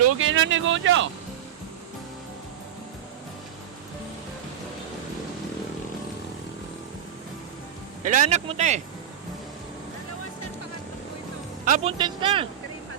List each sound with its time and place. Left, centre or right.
0.0 s speech: right
8.0 s speech: right
11.6 s speech: right